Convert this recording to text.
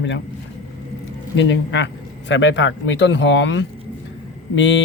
พี่น้อง นิดนึงอ่ะใส่ใบผักมีต้นหอม มี